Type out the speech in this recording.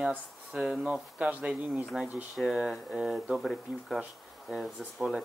Natomiast no, w każdej linii znajdzie się dobry piłkarz w zespole.